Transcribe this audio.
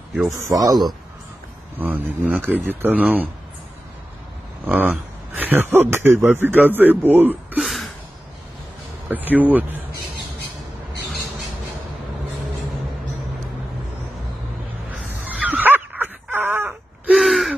Eu falo, ó, ninguém não acredita não. Ó, alguém vai ficar sem bolo. Aqui o outro.